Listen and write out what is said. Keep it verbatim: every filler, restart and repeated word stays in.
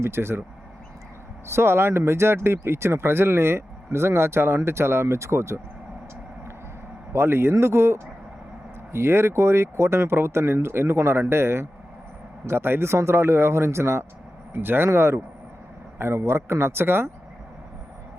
పంపించేశారు. సో అలాంటి మెజారిటీ ఇచ్చిన ప్రజల్ని నిజంగా చాలా అంటే చాలా మెచ్చుకోవచ్చు. వాళ్ళు ఎందుకు ఏరి కోరి కూటమి ప్రభుత్వాన్ని ఎన్ను ఎన్నుకున్నారంటే, గత ఐదు సంవత్సరాలు వ్యవహరించిన జగన్ గారు ఆయన వర్క్ నచ్చక.